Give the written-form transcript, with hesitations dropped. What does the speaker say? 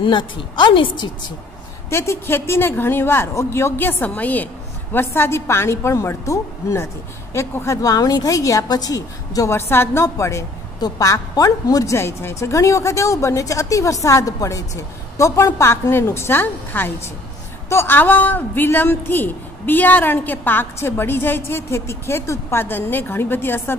નથી, અનિશ્ચિત છે. તેથી ખેતીને ઘણીવાર યોગ્ય સમયે વરસાદી પાણી પણ મળતું નથી. એક વખત વાવણી થઈ ગયા પછી જો વરસાદ ન પડે તો પાક પણ મુરઝાઈ જાય છે. ઘણી વખત એવું બને છે, અતિ વરસાદ પડે છે તો પણ પાકને નુકસાન થાય છે. તો આવા વિલંબથી બિયારણ કે પાક છે બળી જાય છે. તેથી ખેત ઉત્પાદનને ઘણી બધી અસર.